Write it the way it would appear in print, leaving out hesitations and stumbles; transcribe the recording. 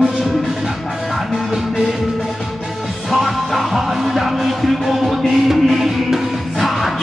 천사가 가는 건데 사자 한 장을 들고 보니.